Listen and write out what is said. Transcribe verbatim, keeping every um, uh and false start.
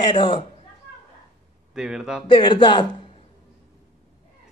De verdad. De verdad.